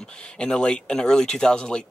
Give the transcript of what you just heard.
In the early 2000s, late